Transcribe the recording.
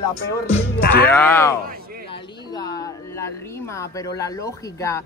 La peor liga. La liga, la rima, pero la lógica.